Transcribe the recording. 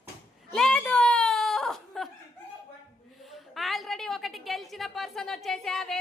లేదు, ఆల్రెడీ ఒకటి గెలిచిన పర్సన్ వచ్చేసి.